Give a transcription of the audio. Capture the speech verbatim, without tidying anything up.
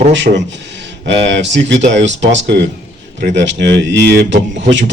Прошу. Е, Всіх вітаю з Паскою прийдешньою і по- хочу.